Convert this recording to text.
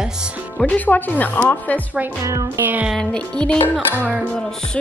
We're just watching The Office right now and eating our little soup.